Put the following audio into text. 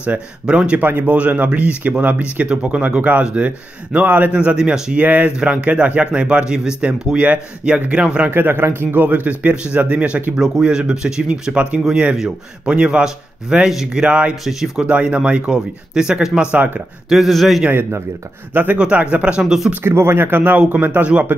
Brońcie, Panie Boże, na bliskie, bo na bliskie to pokona go każdy. No ale ten zadymiarz jest, w rankedach jak najbardziej występuje. Jak gram w rankedach rankingowych, to jest pierwszy zadymiarz, jaki blokuje, żeby przeciwnik przypadkiem go nie wziął. Ponieważ weź graj przeciwko Dynamike'owi. To jest jakaś masakra. To jest rzeźnia jedna wielka. Dlatego tak, zapraszam do subskrybowania kanału, komentarzy, łapek.